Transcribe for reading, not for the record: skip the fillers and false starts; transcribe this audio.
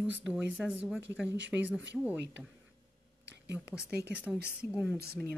Os dois azul aqui que a gente fez no fio 8. Eu postei questão de segundos, meninas.